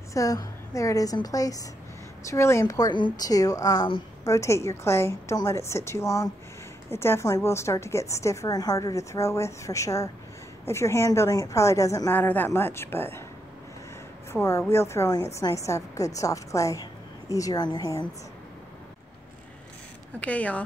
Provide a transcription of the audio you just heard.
So there it is in place. It's really important to rotate your clay. Don't let it sit too long. It definitely will start to get stiffer and harder to throw with for sure. If you're hand building, it probably doesn't matter that much, but for wheel throwing, it's nice to have good soft clay, easier on your hands. Okay, y'all.